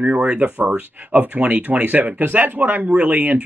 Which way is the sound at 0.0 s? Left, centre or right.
Right.